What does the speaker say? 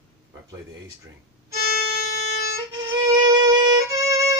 If I play the A string.